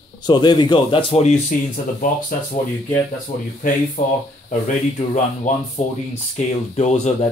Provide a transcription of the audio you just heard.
So there we go. That's what you see inside the box. That's what you get. That's what you pay for. A ready-to-run 1/14 scale dozer that